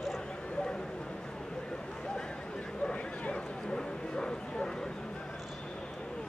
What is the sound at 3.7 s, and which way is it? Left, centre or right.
Bow-wow, centre.